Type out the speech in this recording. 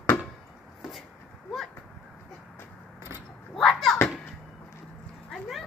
What? What the? I'm not.